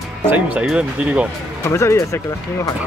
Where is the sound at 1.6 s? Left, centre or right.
Left.